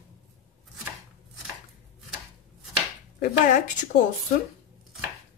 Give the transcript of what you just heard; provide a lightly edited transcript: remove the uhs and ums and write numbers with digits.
Ve bayağı küçük olsun.